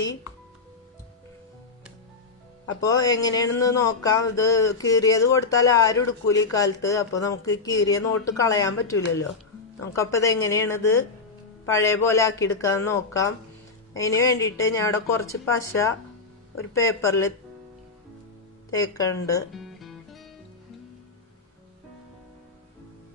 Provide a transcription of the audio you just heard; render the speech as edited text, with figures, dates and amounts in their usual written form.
അപ്പോൾ എങ്ങനെയാണെന്ന് നോക്കാം. ഇത് കീറിയത് കൊടുത്താൽ ആരും എടുക്കൂല ഈ കാലത്ത്. അപ്പോൾ നമുക്ക് കീറിയ നോട്ട് കളയാൻ പറ്റൂലല്ലോ. നമുക്കപ്പോൾ ഇത് എങ്ങനെയാണിത് പഴയ പോലെ ആക്കിയെടുക്കാന്ന് നോക്കാം. അതിന് വേണ്ടിയിട്ട് ഞാൻ ഇവിടെ കുറച്ച് പശ ഒരു പേപ്പറിൽ തേക്കുന്നുണ്ട്.